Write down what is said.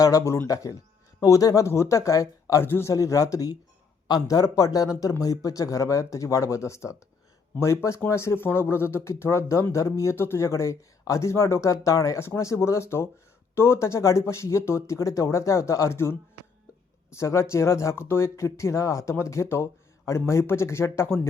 बोलून टाकेल. मग उद्या भागात होतं काय, अर्जुन साली रात्री अंधार पडल्यानंतर महिपतच्या घराबाहेर त्याची वाट बघत असतात. महिपत कोणाशी फोनवर बोलत होतो की थोडा दम धर, मी येतो तुझ्याकडे, आधीच माझ्या डोक्यात ताण आहे, असं कोणाशी बोलत असतो. तो त्याच्या गाडीपाशी येतो. तिकडे तेवढ्यात काय होतं, अर्जुन सगळा चेहरा झाकतो, एक चिठ्ठी ना हातामध्ये घेतो आणि महिपतच्या खिशात टाकून.